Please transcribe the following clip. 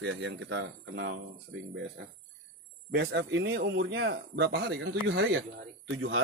Ya, yang kita kenal sering BSF. BSF ini umurnya berapa hari kan? 7 hari ya? 7 hari. 7 hari.